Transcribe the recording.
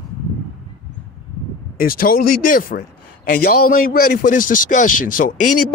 It's totally different. And y'all ain't ready for this discussion. So anybody